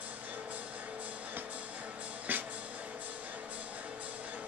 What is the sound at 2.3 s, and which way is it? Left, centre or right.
Music, right.